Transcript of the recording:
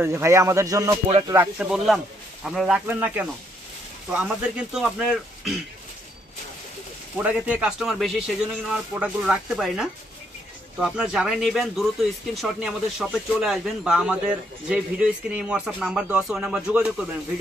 যে ভাই আমাদের জন্য প্রোডাক্ট রাখতে বললাম, আপনারা রাখলেন না কেন? তো আমাদের কিন্তু আপনার প্রোডাক্টের থেকে কাস্টমার বেশি, সেই জন্য কিন্তু আমরা প্রোডাক্টগুলো রাখতে পারি না। তো আপনারা যারাই নেবেন দ্রুত স্ক্রিনশট নিয়ে আমাদের শপে চলে আসবেন, বা আমাদের যে ভিডিও স্ক্রিনে হোয়াটসঅ্যাপ নাম্বার দেওয়া আছে ওই নাম্বার যোগাযোগ করবেন।